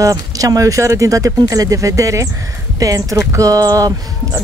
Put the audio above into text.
Cea mai ușoară din toate punctele de vedere, pentru că